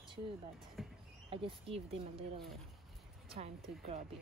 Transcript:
Too, but I just give them a little time to grow a bit.